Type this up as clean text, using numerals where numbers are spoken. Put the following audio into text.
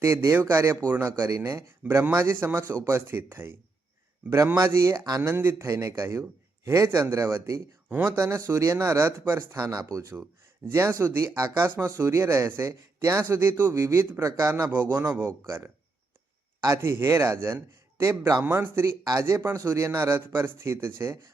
તે દેવકાર્ય પૂર્ણ કરીને બ્રહ્માજી સમક્ષ ઉપસ્થિત થઈ. બ્રહ્માજીએ આનંદિત થઈને કહ્યું, હે ચંદ્રવતી, હું તને સૂર્યના રથ પર સ્થાન આપું છું. જ્યાં સુધી આકાશમાં સૂર્ય રહેશે ત્યાં સુધી તું વિવિધ પ્રકારના ભોગોનો ભોગ કર. આથી હે રાજન, તે બ્રાહ્મણ સ્ત્રી આજે પણ સૂર્યના રથ પર સ્થિત છે.